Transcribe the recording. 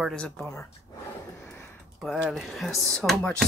Is a bummer. But it has so much